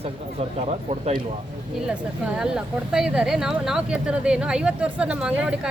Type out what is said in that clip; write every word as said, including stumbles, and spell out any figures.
ಸರ್ಕಾರ ಕೊಡ್ತಾ ಇಲ್ವಾ? ಇಲ್ಲ ಸರ್, ಅಲ್ಲ, ಕೊಡ್ತಾ ಇದ್ದಾರೆ. ನಾವು ನಾವು ಕೇಳ್ತಿರೋದೇನು, ಐವತ್ತು ವರ್ಷ ನಮ್ಮ ಅಂಗನವಾಡಿ.